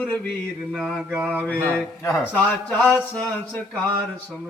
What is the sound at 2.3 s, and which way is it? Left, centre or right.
Speech, left.